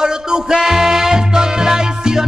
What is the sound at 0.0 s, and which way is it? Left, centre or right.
Music, centre.